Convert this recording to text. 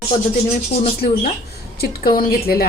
पद्धतीने मी पूर्ण स्लीवला चिटकवून घेतलेलं.